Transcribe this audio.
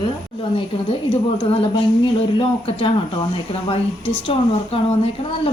വന്നേക്കണത് ഇതുപോലത്തെ നല്ല ഭംഗിയുള്ള ഒരു ലോക്കറ്റാണ് കേട്ടോ വന്നേക്കണത്. വൈറ്റ് സ്റ്റോൺ വർക്കാണ് വന്നേക്കണത്. നല്ല